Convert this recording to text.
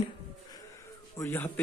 और यहाँ पे।